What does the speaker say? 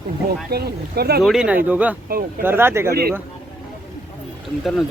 हो, करतात. जोडी नाही दोघं? हो. करतात आहे का दोघं? तर मित्रांनो.